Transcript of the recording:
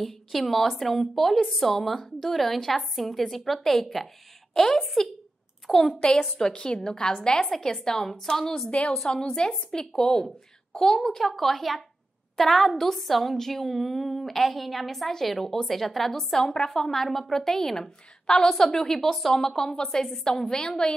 Que mostra um polissoma durante a síntese proteica. Esse contexto aqui, no caso dessa questão, só nos explicou como que ocorre a tradução de um RNA mensageiro, ou seja, a tradução para formar uma proteína. Falou sobre o ribossoma, como vocês estão vendo aí.